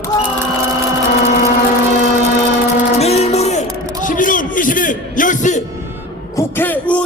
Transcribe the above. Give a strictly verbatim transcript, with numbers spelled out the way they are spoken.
내일 모레 십일월 이십일 열 시 국회의원.